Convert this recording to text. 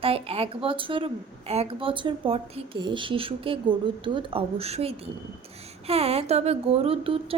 তাই 1 বছর পর থেকে শিশুকে গরুর দুধ অবশ্যই দিন। হ্যাঁ, তবে গরুর দুধটা।